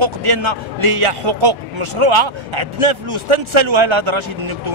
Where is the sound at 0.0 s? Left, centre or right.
Right.